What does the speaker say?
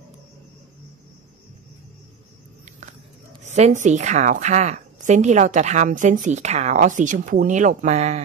เส้นสีขาวค่ะเส้นที่เราจะทำเส้นสีขาวเอาสีชมพูนี้หลบมา